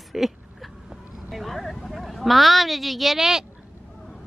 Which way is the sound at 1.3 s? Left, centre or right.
Centre.